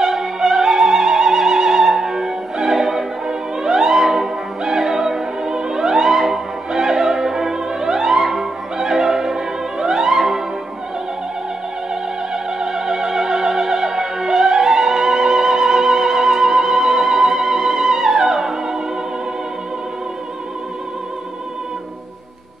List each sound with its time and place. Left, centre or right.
0.0 s opera: centre
12.4 s music: centre